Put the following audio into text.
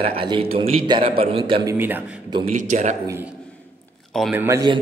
Ale ye dɔnkili dara Baroni Gambi min na, dɔnkili diyara o ye. Ɔ, mais maliyɛn.